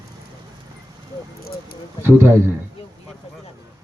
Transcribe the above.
શું થાય છે?